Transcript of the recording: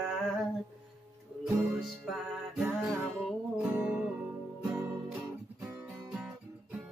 Tulus padamu.